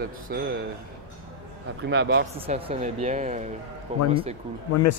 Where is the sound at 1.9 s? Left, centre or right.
Right.